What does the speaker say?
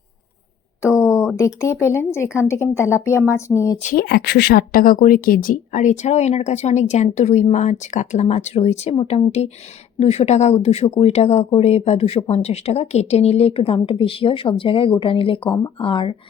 তো দেখতেই পেলেন যে এখান থেকে আমি তেলাপিয়া মাছ নিয়েছি 160 টাকা করে কেজি। আর এছাড়াও এনার কাছে অনেক জ্যান্ত রুই মাছ, কাতলা মাছ রয়েছে, মোটামুটি 200 টাকা, 220 টাকা করে বা 250 টাকা। কেটে নিলে একটু দামটা বেশি হয়, সব জায়গায় গোটা নিলে কম। আর